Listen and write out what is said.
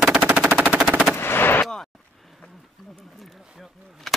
Gone.